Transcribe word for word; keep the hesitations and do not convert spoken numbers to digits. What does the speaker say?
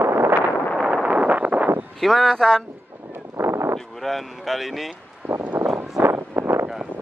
Gimana, San? Liburan kali ini sangat menyenangkan.